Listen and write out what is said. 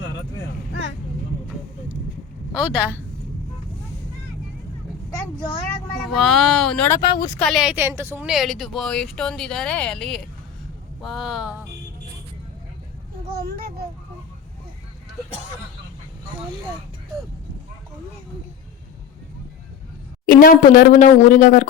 ಹೌದಾ? ವಾವ್, ನೋಡಪ್ಪ, ಉರ್ಸ್ ಖಾಲಿ ಐತೆ ಅಂತ ಸುಮ್ಮನೆ ಹೇಳಿದ್ದು. ಎಷ್ಟೊಂದು ಇದಾರೆ ಅಲ್ಲಿ. ವಾ. ಗೊಂಬೆ ಬೇಕು, ಗೊಂಬೆ, ಗೊಂಬೆ. ಇನ್ನು ಪುನರ್ವನ ಊರಿಂದ ಕರ್ಕೊಂಡು.